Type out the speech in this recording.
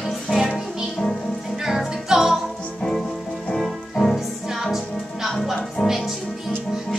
Marry me, the nerve, the gall. This is not what was meant to be.